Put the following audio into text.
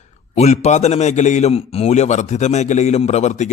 ഉൽപാദന മേഖലയിലും മൂല്യവർദ്ധിത മേഖലയിലും പ്രവർത്തിക്കുന്ന.